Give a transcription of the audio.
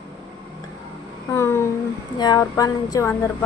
50 రూపాయల నుంచి 100 రూపాయలు.